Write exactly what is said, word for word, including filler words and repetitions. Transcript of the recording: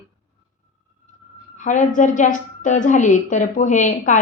हळद जर जास्त झाली तर पोहे काळे.